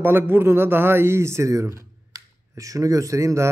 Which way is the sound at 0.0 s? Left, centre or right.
Right.